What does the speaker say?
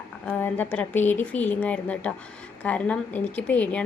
എന്താ പറയുക, പേടി ഫീലിംഗ് ആയിരുന്നു കേട്ടോ. കാരണം എനിക്ക് പേടിയാണ്.